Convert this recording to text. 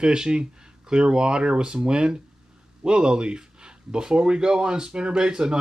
Fishing, clear water with some wind, Willowleaf. Before we go on spinnerbaits, I know